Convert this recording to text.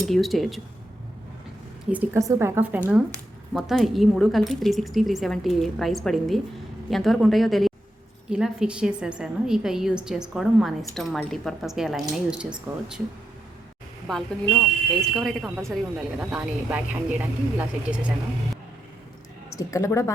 Use చేయొచ్చు. ఈ stickers pack of 10 మొత్తం ఈ మూడు కలిపి 360, 370 ప్రైస్ పడింది. ఎంతవరకు ఉంటాయో తెలియదు. ఇలా ఫిక్స్ చేసేసాను. ఇక యూజ్ చేసుకోవడం మన ఇష్టం, మల్టీపర్పస్గా ఎలా అయినా యూజ్ చేసుకోవచ్చు. బాల్కనీలో వేస్ట్ కవర్ అయితే కంపల్సరీ ఉండాలి కదా, దాన్ని బ్యాక్ హ్యాంగ్ చేయడానికి ఇలా సెట్ చేసేసాను. స్టిక్కర్లు కూడా.